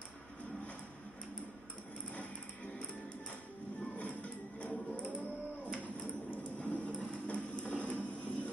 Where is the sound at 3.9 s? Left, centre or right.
Left.